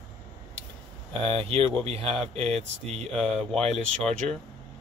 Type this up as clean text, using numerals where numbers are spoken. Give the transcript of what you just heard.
Here what we have, it's the wireless charger.